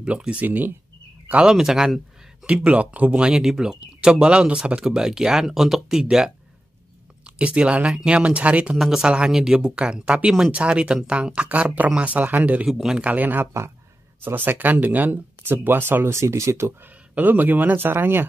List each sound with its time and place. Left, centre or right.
0.0 s speech: right
1.4 s speech: centre
7.2 s speech: right
8.7 s speech: centre
9.0 s speech: centre
12.6 s speech: centre
13.0 s speech: right
16.1 s speech: right
16.8 s speech: right